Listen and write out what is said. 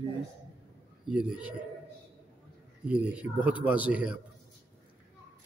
ये देखिए, ये देखिए, बहुत वाज़ेह है अब।